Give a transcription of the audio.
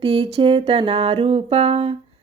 చేతనారూప.